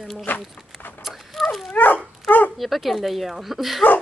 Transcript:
Il n'y a pas qu'elle d'ailleurs.